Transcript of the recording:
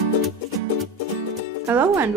Hello and